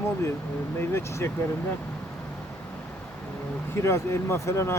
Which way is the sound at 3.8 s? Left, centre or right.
Left.